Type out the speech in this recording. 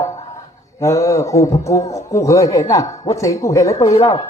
เออกูเคยเห็นน่ะวัดสิงห์กูเห็นหลายปีแล้ว